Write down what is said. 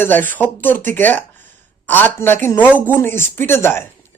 যায় শব্দর থেকে 8 নাকি 9 গুণ স্পিডে যায়।